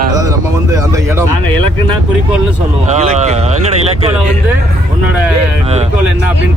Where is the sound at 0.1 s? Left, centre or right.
Centre.